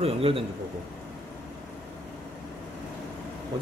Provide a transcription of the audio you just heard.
연결된지 보고.